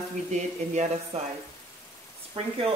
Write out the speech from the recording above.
As we did in the other side. Sprinkle